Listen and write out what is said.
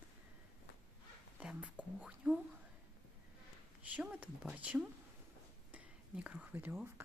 Йдемо в кухню. Що ми тут бачимо? Мікрохвильовка.